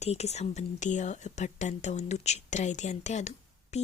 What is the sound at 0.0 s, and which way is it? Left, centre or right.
A woman's voice, left.